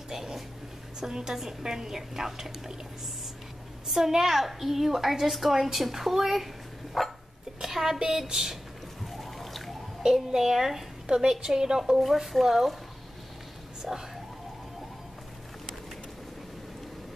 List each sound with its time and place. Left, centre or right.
0.1 s a sound: centre
1.1 s a woman's voice: centre
3.9 s a woman's voice: centre
7.6 s a woman's voice: centre
9.0 s a sound: centre
10.0 s a woman's voice: centre
12.0 s speech: centre
13.8 s a woman's voice: centre